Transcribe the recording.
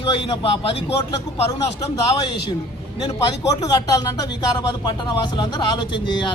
ఈయన 10 కోట్లకు పరువు నష్టం దావా చేసిండు. నేను 10 కోట్లు కట్టాలనంటే వికారాబాద్ పట్టణ వాసులందరూ ఆలోచన చేయాలి.